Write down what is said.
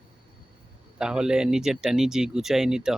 তাহলে নিজেরটা নিজেই গুছাই নিতে।